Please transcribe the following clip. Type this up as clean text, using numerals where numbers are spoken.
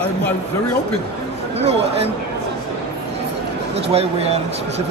I'm very open. No, and that's why we are specific.